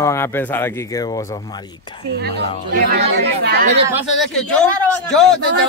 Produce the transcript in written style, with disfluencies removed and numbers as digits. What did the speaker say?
Van a pensar aquí que vos sos marica. Sí. Lo que pasa es que yo desde